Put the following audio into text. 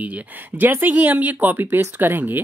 जैसे ही हम ये कॉपी पेस्ट करेंगे।